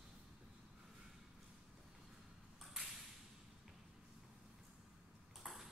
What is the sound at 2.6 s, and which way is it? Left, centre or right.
Ping, centre.